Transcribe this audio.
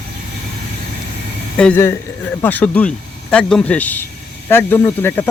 এই যে 502, একদম ফ্রেশ, একদম নতুন, একটা।